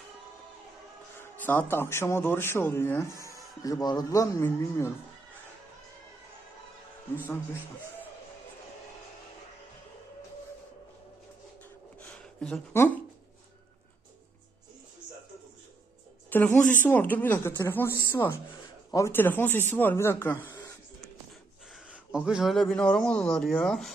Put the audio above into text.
Saat de akşama doğru şey oluyor ya. Acaba aradılar mı bilmiyorum. Neyse arkadaşlar. Neyse. Ha? Telefon sesi var. Dur bir dakika. Telefon sesi var. Abi telefon sesi var. Bir dakika. Arkadaşlar hala beni aramadılar ya.